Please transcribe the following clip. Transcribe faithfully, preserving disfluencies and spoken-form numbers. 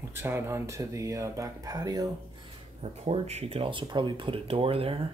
Looks out onto the uh, back patio or porch. You could also probably put a door there.